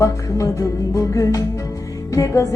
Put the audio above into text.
Bakmadım bugün ne gazete.